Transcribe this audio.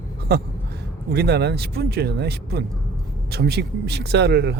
우리나라는 10분째잖아요. 10분. 점심 식사를.